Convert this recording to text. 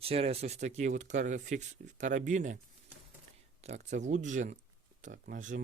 Через ось такі от карабіни. Так, це Вуджин. Так, нажимаємо.